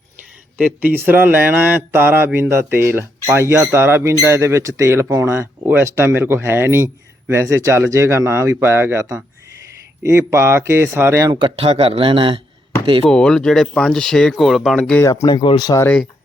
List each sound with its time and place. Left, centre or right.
0.6 s speech: right
11.3 s a man's voice: right
13.1 s speech: centre
15.0 s speech: left
15.4 s speech: left